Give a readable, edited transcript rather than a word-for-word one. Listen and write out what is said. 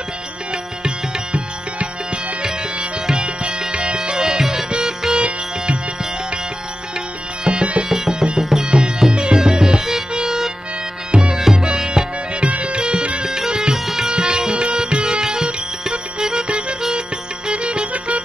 (no speech)